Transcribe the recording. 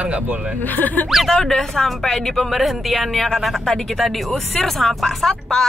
Nggak boleh. Kita udah sampai di pemberhentiannya karena tadi kita diusir sama Pak Satpam.